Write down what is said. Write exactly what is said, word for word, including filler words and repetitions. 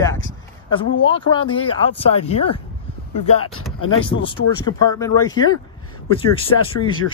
X. As we walk around the outside here, we've got a nice little storage compartment right here with your accessories, your